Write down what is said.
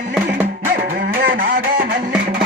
నవ్వుల్లో నాగామల్లి.